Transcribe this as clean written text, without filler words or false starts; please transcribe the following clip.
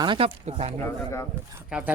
นะครับทุกท่านครับ ครับ